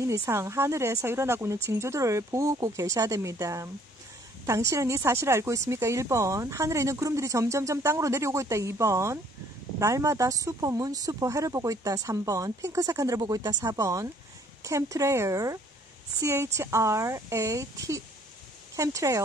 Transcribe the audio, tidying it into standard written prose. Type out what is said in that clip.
이상 하늘에서 일어나고 있는 징조들을 보고 계셔야 됩니다. 당신은 이 사실을 알고 있습니까? 1번 하늘에 있는 구름들이 점점점 땅으로 내려오고 있다. 2번 날마다 supermoon, super 해를 보고 있다. 3번 핑크색 하늘을 보고 있다. 4번 chemtrail, CHRAT chemtrail.